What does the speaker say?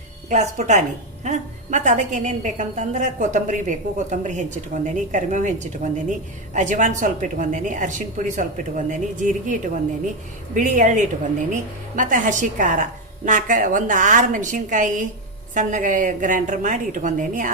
Glass ಪುಟಾಣಿ. ಮತ್ತು ಅದಕ್ಕೆ ಏನೇನು ಬೇಕಂತಂದ್ರೆ ಕೊತ್ತಂಬರಿ ಬೇಕು. ಕೊತ್ತಂಬರಿ ಹೆಂಚಿಟ್ಕೊಂಡೇನಿ, ಕರಿಬೇವು ಹೆಂಚಿಟ್ಕೊಂಡೇನಿ, ಅಜವಾನ್ ಸ್ವಲ್ಪ ಇಟ್ಕೊಂಡೇನಿ, ಅರ್ಶಿನ ಪುಡಿ ಸ್ವಲ್ಪ ಇಟ್ಕೊಂಡೇನಿ, ಜೀರಿಗೆ ಇಟ್ಕೊಂಡೇನಿ, ಬಿಳಿ ಎಳ್ಳು ಇಟ್ಕೊಂಡೇನಿ, ಮತ್ತು ಹಸಿ ಖಾರ ಒಂದು 6 ಮೆಣಸಿನ್ಕಾಯಿ ಸಣ್ಣಗೆ ಗ್ರೈಂಡರ್ ಮಾಡಿ ಇಟ್ಕೊಂಡೇನಿ.